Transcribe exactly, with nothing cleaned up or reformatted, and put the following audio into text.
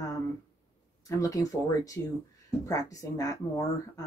Um, I'm looking forward to practicing that more.